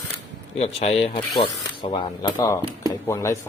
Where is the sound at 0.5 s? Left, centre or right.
Left.